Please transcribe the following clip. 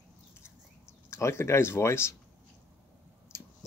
I like the guy's voice.